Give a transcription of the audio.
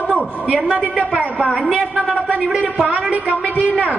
എന്നതിന്റെ അന്വേഷണം നടത്താൻ ഇവിടെ ഒരു പാലൊളി കമ്മിറ്റിയില്ല.